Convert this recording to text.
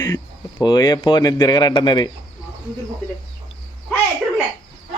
పోయే పో, నేను తిరగరంటుంది అది. తిరుగులే. తిరుగులే.